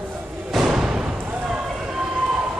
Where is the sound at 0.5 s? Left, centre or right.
Centre.